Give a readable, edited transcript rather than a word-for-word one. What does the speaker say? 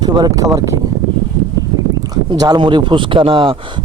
Favourite খাবার কি? ঝালমুড়ি, ফুচকা না?